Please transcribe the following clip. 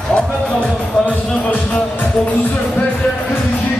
Ahmet Kaplan aracının başına 34 PK 42.